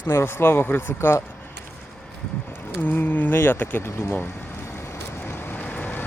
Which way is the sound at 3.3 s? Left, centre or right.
Left.